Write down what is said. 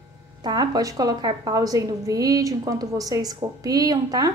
Tá? Pode colocar pausa aí no vídeo enquanto vocês copiam, tá?